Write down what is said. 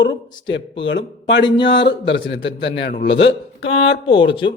സ്റ്റെപ്പുകളും പടിഞ്ഞാറ് ദർശനത്തിൽ തന്നെയാണുള്ളത്. കാർ പോർച്ചും.